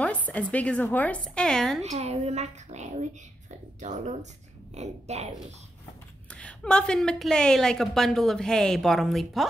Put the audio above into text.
Horse as big as a horse and Harry Maclary for Donald's and Derry. Muffin McClay like a bundle of hay, Bottomley Pot.